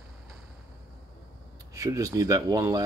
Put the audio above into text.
Should just need that one last.